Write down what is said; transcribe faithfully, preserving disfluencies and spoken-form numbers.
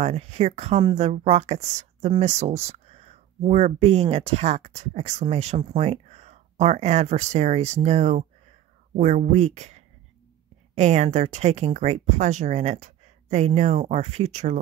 Here come the rockets, the missiles. We're being attacked, exclamation point. Our adversaries know we're weak and they're taking great pleasure in it. They know our future looks